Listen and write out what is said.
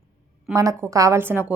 మనకు కావాల్సిన.